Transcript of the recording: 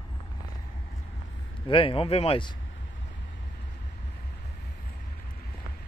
Vem, vamos ver mais.